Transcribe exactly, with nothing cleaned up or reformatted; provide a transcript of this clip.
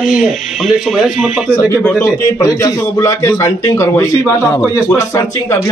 नहीं है, हमने एक सौ बयालीस मतपत्र लेके बैठे थे। प्रत्याशियों को बुला के काउंटिंग करवाई। दूसरी बात आपको ये पूरा सर्चिंग का।